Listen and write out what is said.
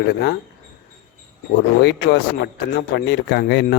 வீடு தான். ஒரு ஒயிட் வாஷ் மட்டும்தான் பண்ணியிருக்காங்க. இன்னும்.